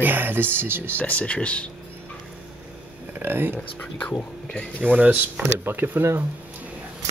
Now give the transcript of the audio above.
Yeah, this is citrus. That's citrus. Alright. That's pretty cool. Okay, you want to put it in a bucket for now? Yeah.